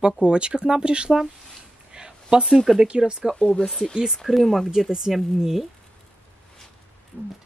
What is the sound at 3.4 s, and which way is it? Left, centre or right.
Speech, left.